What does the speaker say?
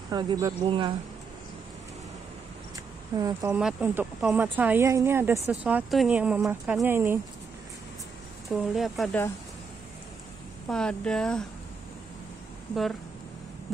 Lagi berbunga. Nah, tomat, untuk tomat saya ini ada sesuatu ini yang memakannya ini. Tuh lihat pada